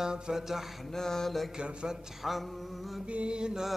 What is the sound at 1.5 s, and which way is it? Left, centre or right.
Mantra, right.